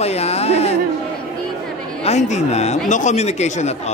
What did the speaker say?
Pa yan. Hindi na rin. Ah, hindi na? No communication at all.